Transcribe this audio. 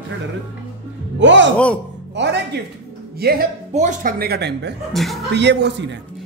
ओ और एक गिफ्ट, ये है पोस्ट हगने का टाइम पे, तो ये वो सीन है।